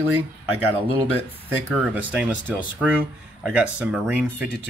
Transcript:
I got a little bit thicker of a stainless steel screw. I got some marine 52